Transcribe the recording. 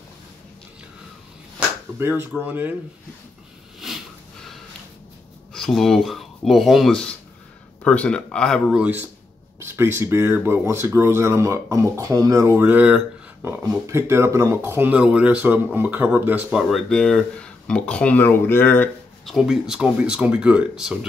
The beard's growing in. It's a little homeless person. I have a really spacey beard, but once it grows in, I'm gonna comb that over there. I'm gonna pick that up and I'm gonna comb that over there. So I'm gonna cover up that spot right there. I'm gonna comb that over there. It's gonna be good. So.